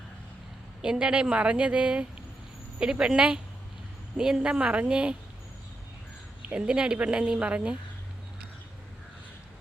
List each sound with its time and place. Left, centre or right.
0.8 s speech: centre
6.5 s speech: centre